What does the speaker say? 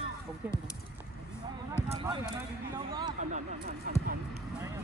Bóng trên.